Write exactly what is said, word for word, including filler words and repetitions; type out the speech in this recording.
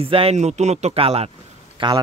Design, নতুনত্ব colour colour.